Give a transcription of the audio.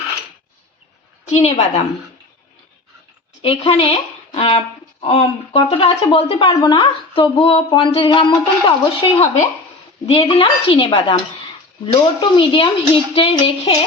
চিনে বাদাম। এখানে কতটা আছে বলতে পারবো না, তবুও 50 গ্রাম মতন তো অবশ্যই হবে। দিয়ে দিলাম চিনে বাদাম। Low to medium হিটে রেখে।